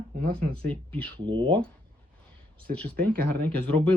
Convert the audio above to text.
У нас на це пішло. Все чистеньке, гарненьке. Зробили.